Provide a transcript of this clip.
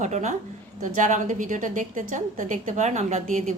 ঘটনা। তো যারা আমাদের ভিডিওটা দেখতে চান তো দেখতে পারেন, আমরা দিয়ে দিব।